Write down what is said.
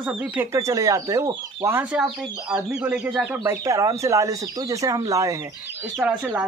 सब्जी फेंक कर चले जाते हैं, वो वहाँ से आप एक आदमी को लेके जाकर बाइक पे आराम से ला ले सकते हो, जैसे हम लाए हैं इस तरह से ला।